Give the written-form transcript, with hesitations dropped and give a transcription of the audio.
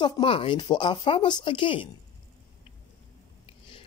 Of mind for our farmers again.